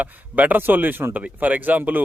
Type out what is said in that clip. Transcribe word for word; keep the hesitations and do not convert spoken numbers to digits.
Better solution ఉంటుంది. For example.